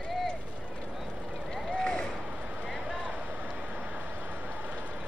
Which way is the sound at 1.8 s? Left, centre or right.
Left.